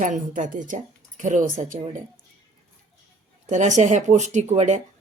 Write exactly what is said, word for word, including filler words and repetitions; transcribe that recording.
छान होतात त्याच्या खरवसाच्या वड्या. तर अशा ह्या पौष्टिक वड्या.